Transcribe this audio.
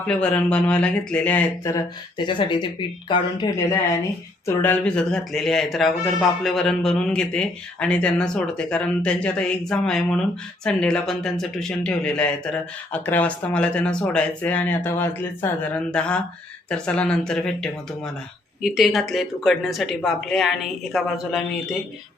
आपले वरण बनवायला घेतलेले आहेत, तर त्याच्यासाठी ते पीठ काढून ठेवलेलं आहे आणि तूरडाळ भिजत घातलेली आहे. तर अगोदर बापले वरण बनवून घेते आणि त्यांना सोडते, कारण त्यांची आता एक्झाम आहे म्हणून संडेला पण त्यांचं ट्युशन ठेवलेलं आहे. तर 11 वाजता मला त्यांना सोडायचं आहे आणि आता वाजलेच साधारण 10. तर चला, नंतर भेटते मग तुम्हाला. इथे घातलेत उकडण्यासाठी बापले आणि एका बाजूला मी इथे.